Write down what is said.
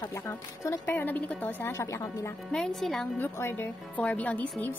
Shopee account. So, pero nabili ko to sa Shopee account nila. Meron silang group order for Beyond These Sleeves.